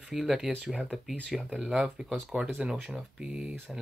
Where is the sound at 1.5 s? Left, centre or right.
Centre.